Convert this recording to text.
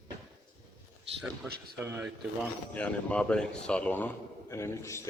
Serkoşa serine divan, yanî mabeyn salonu, enê mix.